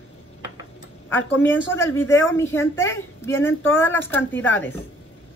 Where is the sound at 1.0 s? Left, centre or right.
Centre.